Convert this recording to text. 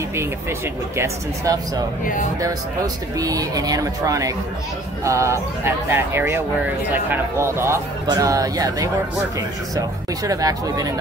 Being efficient with guests and stuff, so there was supposed to be an animatronic at that area where it was like kind of walled off, but yeah, they weren't working, so we should have actually been in the